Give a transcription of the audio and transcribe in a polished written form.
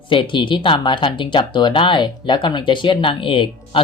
เศรษฐีที่ตามมาทันจึงจับตัวได้ แล้วกำลังจะเชือดนางเอก